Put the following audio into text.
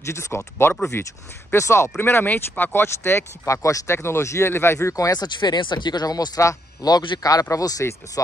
De desconto. Bora pro vídeo. Pessoal, primeiramente, pacote Tech, pacote tecnologia, ele vai vir com essa diferença aqui que eu já vou mostrar logo de cara para vocês, pessoal.